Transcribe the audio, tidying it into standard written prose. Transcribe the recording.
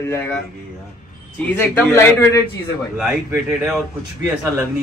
मिल जाएगा। चीज एकदम लाइट वेटेड चीज है भाई, लाइट वेटेड है और कुछ भी ऐसा लग नहीं।